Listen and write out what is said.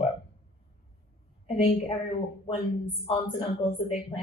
Web. I think everyone's aunts and uncles that they plan.